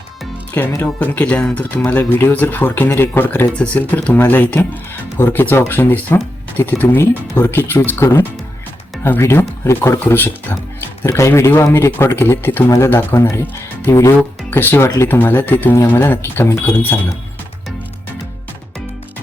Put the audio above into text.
Camera open केल्यानंतर तुम्हाला video जर 4Kने रेकॉर्ड करायचं असेल तर तुम्हाला इथे 4Kचा ऑप्शन दिसतो. तिथे तुम्ही 4K choose करून हा व्हिडिओ रेकॉर्ड करू शकता. तर काही व्हिडिओ आम्ही रेकॉर्ड केले, ते तुम्हाला दाखवणार आहे. ते व्हिडिओ कसे वाटले तुम्हाला, ते तुम्ही आम्हाला नक्की कमेंट करून सांगा.